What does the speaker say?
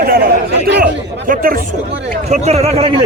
1700, 17 রাখা রাখি।